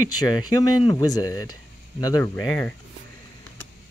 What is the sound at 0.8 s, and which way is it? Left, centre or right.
Speech, centre.